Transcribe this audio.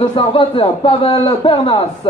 Dossard 21, Pavel Bernas.